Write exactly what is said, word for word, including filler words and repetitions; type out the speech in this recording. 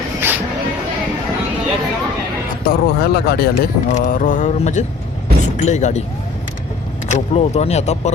आता रोह्याला गाडी आले. अं, रोह्यावर म्हणजे सुटले गाडी. झोपलो होतो आणि आता परत.